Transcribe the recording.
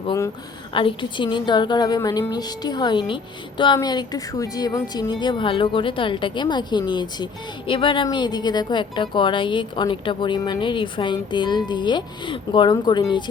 এবং আর একটু চিনির দরকার হবে, মানে মিষ্টি হয়নি, তো আমি আর একটু সুজি এবং চিনি দিয়ে ভালো করে তালটাকে মাখিয়ে নিয়েছি। এবার আমি এদিকে দেখো একটা কড়াইয়ে অনেকটা পরিমাণে রিফাইন তেল দিয়ে গরম করে নিয়েছি।